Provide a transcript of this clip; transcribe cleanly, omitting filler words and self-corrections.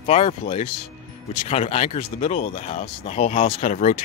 Fireplace, which kind of anchors the middle of the house. The whole house kind of rotates.